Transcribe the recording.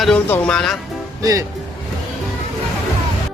ดูมันส่งมานะ นี่